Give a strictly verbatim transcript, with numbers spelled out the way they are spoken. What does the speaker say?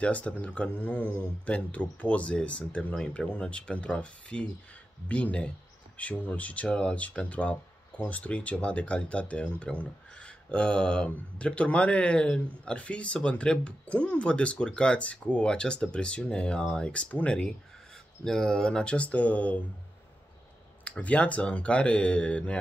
Asta, pentru că nu pentru poze suntem noi împreună, ci pentru a fi bine și unul și celălalt și pentru a construi ceva de calitate împreună. Uh, drept urmare, ar fi să vă întreb cum vă descurcați cu această presiune a expunerii uh, în această viață în care, nu